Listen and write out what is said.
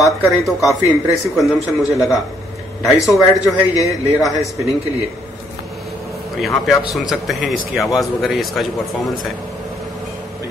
बात करें तो काफ़ी इंप्रेसिव कंजम्पशन मुझे लगा। 250 वैट जो है ये ले रहा है स्पिनिंग के लिए। और यहाँ पे आप सुन सकते हैं इसकी आवाज़ वगैरह, इसका जो परफॉर्मेंस है।